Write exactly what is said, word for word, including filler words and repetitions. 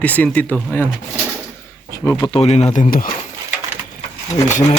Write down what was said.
Tisinti to. Ayan. So puputulin natin to. Ayusin.